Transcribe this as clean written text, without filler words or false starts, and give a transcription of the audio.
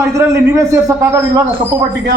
ಇದರಲ್ಲಿ ನೀವೇ ಸೇರ್ಸಕ್ಕಾಗೋದಿಲ್ವಾ ಕಪ್ಪು ಪಟ್ಟಿಗೆ?